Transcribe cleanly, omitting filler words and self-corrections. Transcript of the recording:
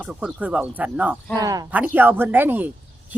คือคนเคยเว้าจั่งซั่นเนาะ ค่ะ ผันเกี่ยวเพิ่นได้นี่